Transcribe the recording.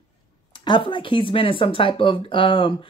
I feel like he's been in some type of